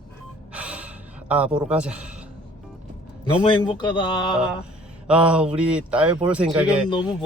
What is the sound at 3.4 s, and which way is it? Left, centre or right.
Speech, centre.